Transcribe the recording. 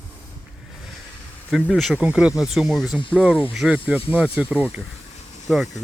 Тим більше конкретно цьому екземпляру вже 15 років. Так,